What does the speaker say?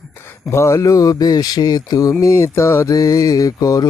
ভালোবেসে তুমি তারে করো।